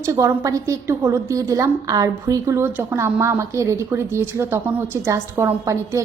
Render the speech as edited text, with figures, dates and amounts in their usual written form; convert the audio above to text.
গরম পানিতে একটু হলুদ দিয়ে দিলাম। আর ভুঁড়িগুলো যখন আম্মা আমাকে রেডি করে দিয়েছিল তখন হচ্ছে জাস্ট গরম পানিতে।